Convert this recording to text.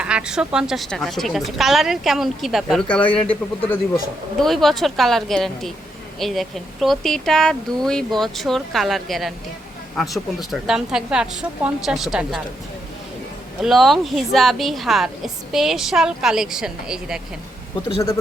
850 টাকা, ঠিক আছে। কালারের কেমন কি ব্যাপার? এগুলো কালার গ্যারান্টি প্রত্যেকটা 2 বছর। 2 বছর কালার গ্যারান্টি। এই দেখেন, প্রতিটা 2 বছর কালার গ্যারান্টি। 850 টাকা। দাম থাকবে 850 টাকা। লং হিজাবি হার স্পেশাল কালেকশন, এই যে দেখেন। প্রত্যেকের সাথে।